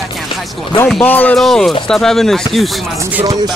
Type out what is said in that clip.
Don't ball at all. Stop having an excuse.